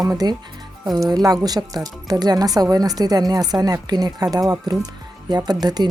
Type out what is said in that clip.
मध्ये लागू शकतात. तर ज्यांना सवय नसते त्यांनी असा नॅपकिन एखादा वापरून या पद्धतीने.